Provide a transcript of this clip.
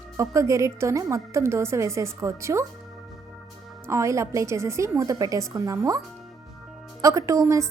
ఒక్క గెరిట్తోనే మొత్తం దోశ వేసేసుకోవచ్చు. ఆయిల్ అప్లై చేసేసి మూత పెట్టేసుకుందాము. ఒక 2 మినిట్స్.